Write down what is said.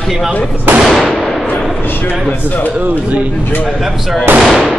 Came out with the This is the Uzi. I'm sorry.